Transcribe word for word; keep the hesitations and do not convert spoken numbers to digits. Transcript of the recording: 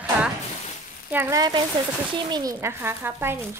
คะ อย่างแรกเป็นเซตสกุชี่มินินะคะครับไปหนึ่ง